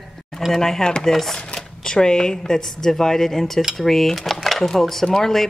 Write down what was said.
And then I have this tray that's divided into three to hold some more labels.